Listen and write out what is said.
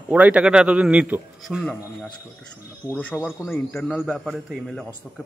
ওরাই টাকাটা এতদিন নিত। শুনলাম আমি আজকে এটা শুনলাম। পৌরসভার কোনো ইন্টারনাল ব্যাপারে তো এমএলএ হস্তক্ষেপ।